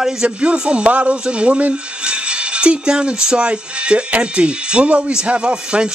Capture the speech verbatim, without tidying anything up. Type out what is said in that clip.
And beautiful models and women, deep down inside, they're empty. We'll always have our friendship.